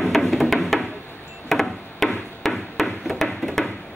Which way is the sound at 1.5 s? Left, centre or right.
Centre.